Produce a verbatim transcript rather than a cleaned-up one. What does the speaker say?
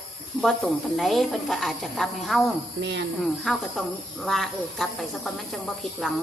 บ่ตรงปานใดเพิ่นก็อาจจะกลับให้เฮา แม่น อืมเฮาก็ต้องว่าเออกลับไปสักก่อนมันจังบ่ผิดหวัง